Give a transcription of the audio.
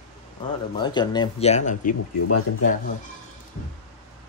Đó, đời mới cho anh em, giá là chỉ 1.300.000 thôi.